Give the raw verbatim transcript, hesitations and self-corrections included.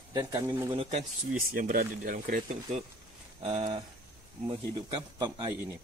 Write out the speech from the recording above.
Dan kami menggunakan suis yang berada di dalam kereta untuk uh, menghidupkan pam air ini.